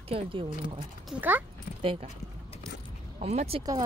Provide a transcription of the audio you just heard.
6개월 뒤에 오는 거야. 누가? 내가. 엄마 치과.